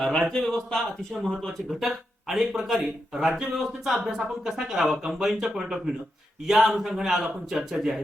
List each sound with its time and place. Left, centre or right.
0.0 s speech: centre